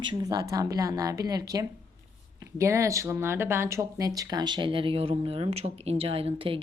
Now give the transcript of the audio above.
Çünkü zaten bilenler bilir ki genel açılımlarda ben çok net çıkan şeyleri yorumluyorum. Çok ince ayrıntıya